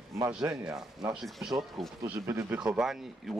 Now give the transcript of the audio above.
Marzenia naszych przodków, którzy byli wychowani i